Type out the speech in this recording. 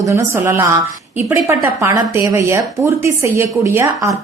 சொல்லலாம். இப்படிப்பட்ட பண தேவையை பூர்த்தி செய்யக்கூடிய.